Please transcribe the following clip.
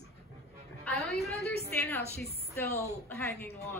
I don't even understand how she's still hanging on.